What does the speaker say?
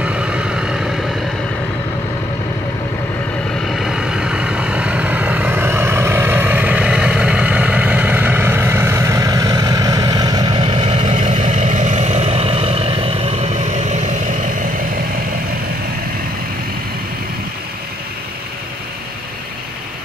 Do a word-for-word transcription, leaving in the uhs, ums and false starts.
(no speech)